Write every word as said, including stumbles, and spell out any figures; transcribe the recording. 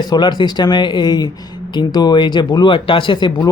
Solar সিস্টেমে এই কিন্তু এই যে ব্লোয়ারটা আছে, সেই ব্লু।